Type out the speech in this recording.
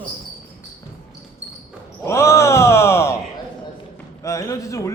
와! 야, 에너지 좀 올려.